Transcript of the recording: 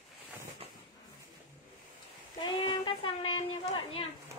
Đây em cắt sang len nha các bạn nha.